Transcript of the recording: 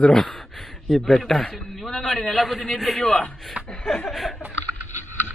ಈ ಬೆಟ್ಟ. ನೀವು ನೋಡಿ, ನೆಲ ಕೂತಿ ನೀರು ತೆಗೆಯುವ.